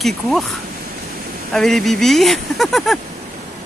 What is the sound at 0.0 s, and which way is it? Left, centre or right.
Speech, centre.